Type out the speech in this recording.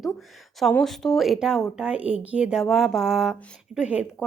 সমস্ত এটা ওটা এগিয়ে দেওয়া বা একটু হেল্প।